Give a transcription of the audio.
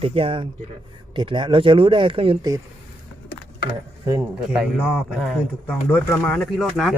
ติดยัง ติดแล้ว ติดแล้ว เราจะรู้ได้เครื่องยนต์ติด เนี่ยขึ้น เข็มรอบมันขึ้นถูกต้อง โดยประมาณนะพี่โรจน์นะ